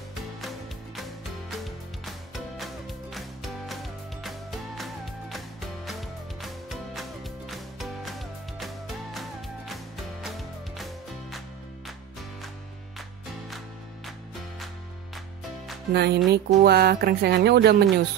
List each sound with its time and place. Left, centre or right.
0.4 s music: centre
2.5 s music: centre
15.9 s speech: right